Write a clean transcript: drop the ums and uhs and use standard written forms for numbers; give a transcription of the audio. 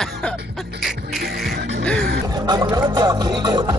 I'm not available.